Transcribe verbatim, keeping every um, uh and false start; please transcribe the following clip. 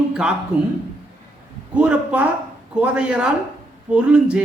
காக்கும் கூரப்பா கோதையரால் பொருளுஞ்சே.